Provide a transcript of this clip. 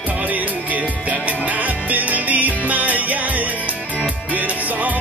Parting gift. I could not believe my eyes when I saw.